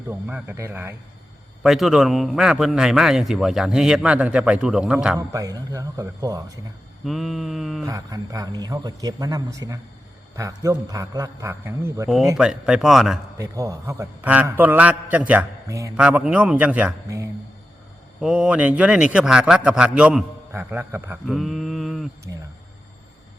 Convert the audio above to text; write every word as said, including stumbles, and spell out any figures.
ดงมากก็ได้หลาย ไปธุดงค์มาเพิ่นให้มาจังซี่บ่อาจารย์เฮ็ดมาตั้งแต่ไปธุดงค์น้ำถ้ เฮาไปลางเทื่อเฮาก็ไปพ้อจังซี่นะ ำอืม ผากหันผากนี้เฮาก็เก็บมานำจังซี่นะผากย่อมผากลักผากหยังมีเบิด โอ้ไปไปพ่อนะ ไปพ้อเฮาก็ ผากต้นลักจังเสีย แม่น ผากบักย่อมจังเสีย แม่น โอ้เนี่ยอยู่ในนี่คือผากลักกับผากยม ผากลักกับผาก อื ย่อม ม นี่ล่ะ